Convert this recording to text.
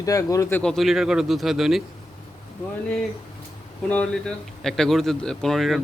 এটা গরুতে কত লিটার করে দুধ হয় দৈনিক? দৈনিক 15 লিটার। একটা গরুতে 15 লিটার।